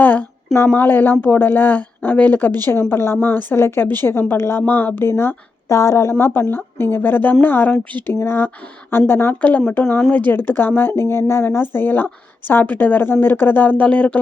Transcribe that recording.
நான் மாலையெல்லாம் போடலை, நான் வேலுக்கு அபிஷேகம் பண்ணலாமா, சிலைக்கு அபிஷேகம் பண்ணலாமா அப்படின்னா தாராளமாக பண்ணலாம். நீங்கள் விரதம்னு ஆரம்பிச்சிட்டிங்கன்னா அந்த நாட்களில் மட்டும் நான்வெஜ் எடுத்துக்காமல் நீங்கள் என்ன வேணால் செய்யலாம். சாப்பிட்டுட்டு விரதம் இருக்கிறதா இருந்தாலும் இருக்கலாம்.